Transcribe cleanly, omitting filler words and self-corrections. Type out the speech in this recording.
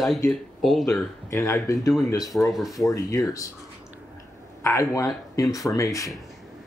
I get older, and I've been doing this for over 40 years, I want information.